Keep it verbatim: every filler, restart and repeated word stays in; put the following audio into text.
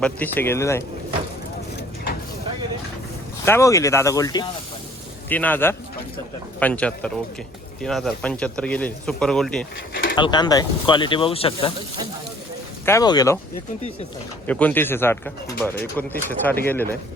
बत्तीसशे गेलेला आहे. काय भाव गेले दादा गोल्टी? तीन हजार पंच्याहत्तर. ओके, तीन हजार पंच्याहत्तर गेले. सुपर गोल्टी. काल कांदा आहे, क्वालिटी बघू शकता. काय भाव गेलो? एकोणतीसशे साठ. एकोणतीसशे साठ का? बरं, एकोणतीसशे साठ गेलेलं आहे.